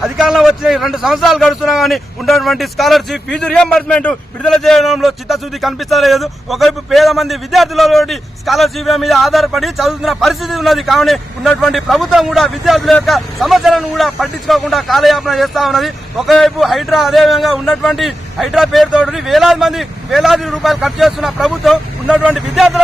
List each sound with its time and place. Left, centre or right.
0.0 s a man's voice: centre